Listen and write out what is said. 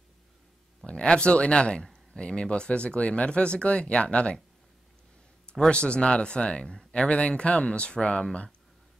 Like, absolutely nothing. You mean both physically and metaphysically? Yeah, nothing. Versus not a thing. Everything comes from